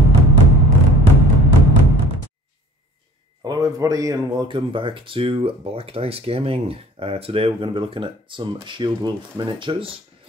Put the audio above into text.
Hello everybody and welcome back to Black Dice Gaming. Today we're going to be looking at some Shieldwolf miniatures.